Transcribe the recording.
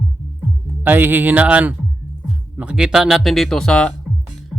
ay hihinaan. Makikita natin dito sa